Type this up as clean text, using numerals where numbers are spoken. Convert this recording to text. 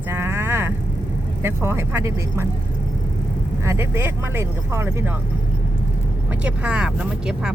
จ้า แต่ขอให้พาเด็กๆมัน เด็กๆมาเล่นกับพ่อเลยพี่น้อง มาเก็บภาพนะมาเก็บภาพ